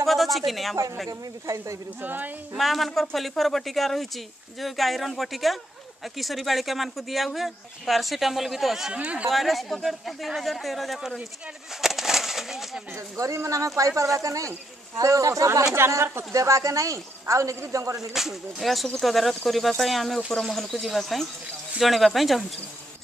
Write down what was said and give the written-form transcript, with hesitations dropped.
ବିପଦ ଅଛି କି ନାହିଁ ଆମର ଲାଗି? ମା ମାନଙ୍କର ଫଲିଫର ବଟିକା ରହିଛି, ଯେଉଁ ଆଇରନ୍ ବଟିକା କିଶୋରୀ ବାଳିକା ମାନଙ୍କୁ ଦିଆ ହୁଏ। ପାରାସିଟାମଲ ବି ତ ଅଛି। ORS pocket ତ 2013 ଯାକ ରହିଛି। ଗରିବ ମାନେ ଆମେ ପାଇପାରବାକେ ନାଇଁ, ସେ ଦେବାକେ ନାଇଁ, ଆଉ ନେଇକିରି ଜଙ୍ଗଲରେ ନେଇକିରି। ଏହା ସବୁ ତଦାରଖ କରିବା ପାଇଁ ଆମେ ଉପର ମହଲକୁ ଯିବା ପାଇଁ ଜଣାଇବା ପାଇଁ ଚାହୁଁଛୁ।